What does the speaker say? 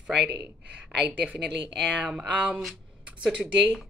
Friday. I definitely am. So today